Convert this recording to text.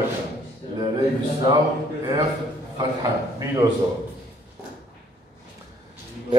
لە لەی نووسراو F فەتحە. بیدۆزەوە.